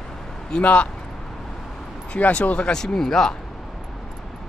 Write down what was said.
今、東大阪市民が。